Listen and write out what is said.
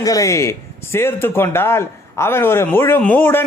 சேர்த்து கொண்டால் அவன் ஒரு முழு மூடன்.